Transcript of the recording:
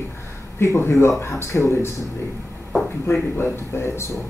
People who are perhaps killed instantly, completely blown to bits, or